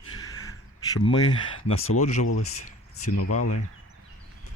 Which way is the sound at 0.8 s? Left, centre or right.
Centre.